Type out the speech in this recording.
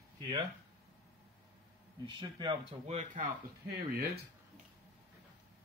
Here, you should be able to work out the period.